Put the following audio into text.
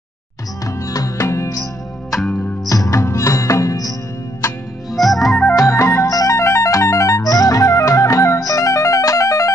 (no speech)